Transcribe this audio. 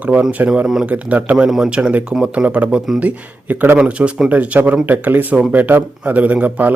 శుక్రవారం, శనివారం మనకైతే దట్టమైన మంచు అనేది ఎక్కువ మొత్తంలో పడబోతుంది. ఇక్కడ మనకు చూసుకుంటే ఇచ్చాపురం, టెక్కలి, సోంపేట, అదేవిధంగా.